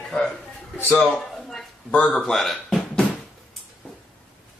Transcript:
Okay. So, Burger Planet.